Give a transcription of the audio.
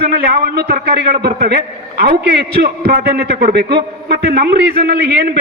ಅಲ್ಲಿ ಯಾವ ಹಣ್ಣು ತರಕಾರಿಗಳು ಬರ್ತವೆ, ಅವಕ್ಕೆ ಹೆಚ್ಚು ಪ್ರಾಧಾನ್ಯತೆ ಕೊಡಬೇಕು. ಮತ್ತೆ ನಮ್ಮ ರೀಜನ್ ಅಲ್ಲಿ ಏನ್